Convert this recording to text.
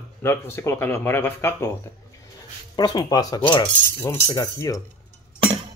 Na hora que você colocar no armário, ela vai ficar torta. Próximo passo agora, vamos pegar aqui, ó.